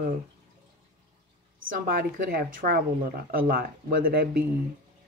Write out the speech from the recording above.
Somebody could have traveled a lot, whether that be